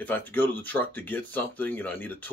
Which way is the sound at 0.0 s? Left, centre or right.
Centre.